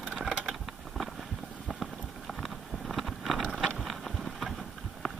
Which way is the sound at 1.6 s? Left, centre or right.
Centre.